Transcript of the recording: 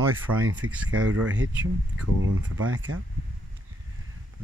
Iframe fixed Skoda at Heacham, calling for backup.